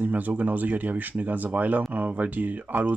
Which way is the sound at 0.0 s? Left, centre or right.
Right.